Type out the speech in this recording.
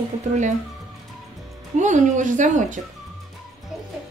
Патруля. Вон у него же замочек.